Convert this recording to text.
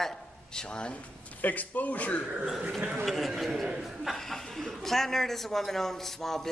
Sean? Exposure. PlantNerd is a woman-owned small